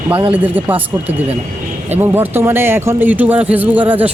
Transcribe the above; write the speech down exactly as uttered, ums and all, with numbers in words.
বাঙালিদেরকে pass করতে দিবে না। এবং বর্তমানে এখন ইউটিউবার, ফেসবুকাররা যা।